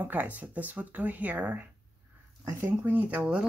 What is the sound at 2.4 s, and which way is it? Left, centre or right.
Speech, right.